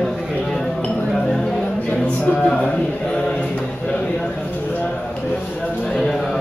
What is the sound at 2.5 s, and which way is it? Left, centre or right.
Speech, centre.